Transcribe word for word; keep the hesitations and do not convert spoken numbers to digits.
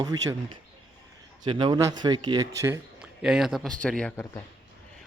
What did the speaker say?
ગોપીચંદ, જે નવનાથ પૈકી એક છે, એ અહીંયા તપશ્ચર્યા કરતા.